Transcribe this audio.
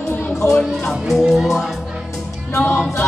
คนกับวัว น้อง